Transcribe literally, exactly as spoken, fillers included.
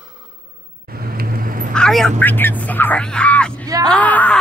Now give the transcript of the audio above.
Are you freaking serious? Yeah. Ah!